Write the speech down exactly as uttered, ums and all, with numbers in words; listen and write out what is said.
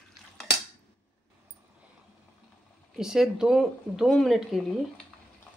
इसे दो दो मिनट के लिए।